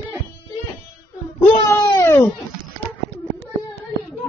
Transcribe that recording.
Wow!